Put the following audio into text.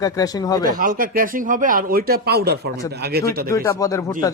Crashing হবে, এটা হালকা ক্র্যাশিং হবে, আর ওইটা পাউডার ফরম্যাট আগে যেটা দুইটা পদের ভুট্টা।